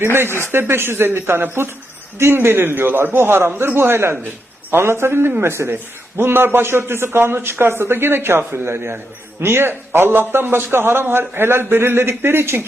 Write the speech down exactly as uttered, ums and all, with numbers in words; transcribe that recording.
Bir mecliste beş yüz elli tane put din belirliyorlar. Bu haramdır, bu helaldir. Anlatabildim mi meseleyi? Bunlar başörtüsü kanunu çıkarsa da gene kafirler yani. Niye? Allah'tan başka haram helal belirledikleri için.